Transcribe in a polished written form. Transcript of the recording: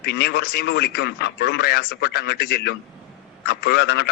പിന്നെയും കുറച്ച് കഴിയുമ്പോ വിളിക്കും, അപ്പോഴും പ്രയാസപ്പെട്ട് അങ്ങോട്ട് ചെല്ലും, അപ്പോഴും അതങ്ങോട്ട്.